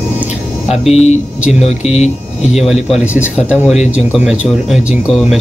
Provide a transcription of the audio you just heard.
अभी जिन लोगों की ये वाली पॉलिसीज़ ख़त्म हो रही है, जिनको मैच्योर।